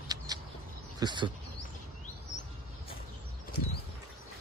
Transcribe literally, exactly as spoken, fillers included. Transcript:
สุดๆ